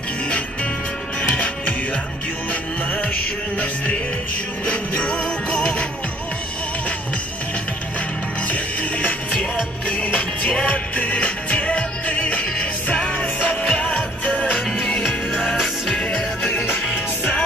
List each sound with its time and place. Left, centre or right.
1.3 s music: left
8.5 s music: left
13.5 s music: left
15.0 s music: centre
16.7 s music: left